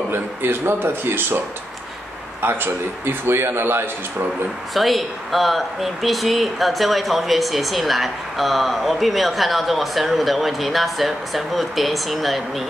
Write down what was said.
Problem is not that he is short. Actually, if we analyze his problem, 所以你必须这位同学写信来，我并没有看到这么深入的问题。那神父点醒了你。